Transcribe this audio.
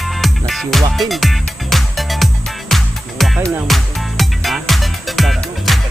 Na si Joaquin. Joaquin ang ha?